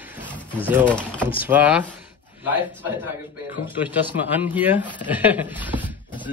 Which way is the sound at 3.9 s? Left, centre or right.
Centre.